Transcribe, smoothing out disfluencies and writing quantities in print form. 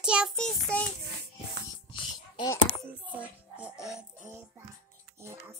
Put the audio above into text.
Afise E afise E E E E.